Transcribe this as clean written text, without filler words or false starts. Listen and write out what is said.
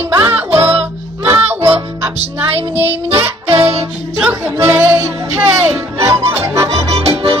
Mało, mało, a przynajmniej mniej, trochę mniej, hej!